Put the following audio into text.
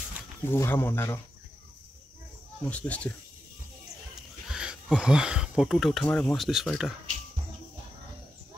ଗୁଭା ମନ୍ଦାର ମସ୍ତ ଦିଶୁଛେ। ଓହୋ, ଫଟୋ ଉଠା ମାରେ ମସ୍ତ ଦିଶବା ଏଟା।